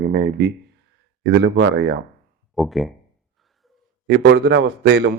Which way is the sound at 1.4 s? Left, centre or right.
Right.